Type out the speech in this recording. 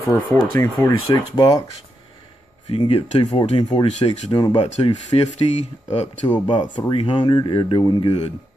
For a 1446 box. If you can get two 1446, doing about 250 up to about 300, they're doing good.